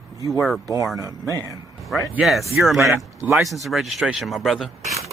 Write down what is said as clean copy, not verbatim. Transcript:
You were born a man, right? Yes. You're a man. License and registration, my brother.